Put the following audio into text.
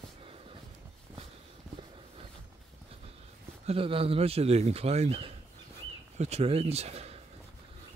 I don't know how they measure the incline for trains.